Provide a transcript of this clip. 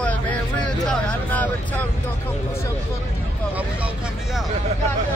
Man, real talk. I done already told them we gonna come push up fuck you folks. We gonna come to y'all.